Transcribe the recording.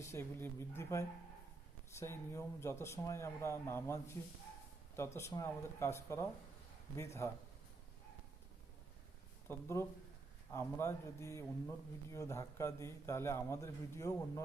এগুলি বৃদ্ধি পায়। সেই নিয়ম যত সময় আমরা না মানছি তত সময় আমাদের কাজ করা বৃথা। তদ্রূপ আমরা যদি অন্যর ভিডিও ধাক্কা দিই, তাহলে আমাদের ভিডিও অন্য।